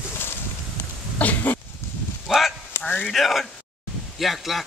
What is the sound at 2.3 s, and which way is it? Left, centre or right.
Livestock, centre.